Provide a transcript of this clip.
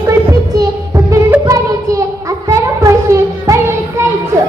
കുളിപ്പിച്ച് പുത്തുള്ളി പഠിച്ച് അത്തരം പൂശി പള്ളിയിൽ കഴിച്ചു.